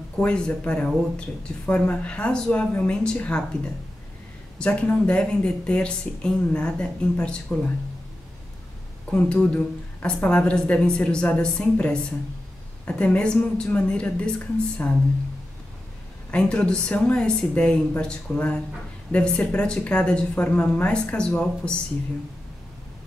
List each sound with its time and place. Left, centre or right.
0.2 s speech: centre
9.2 s speech: centre
16.3 s speech: centre